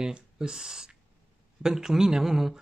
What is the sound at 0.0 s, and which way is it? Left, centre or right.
Speech, centre.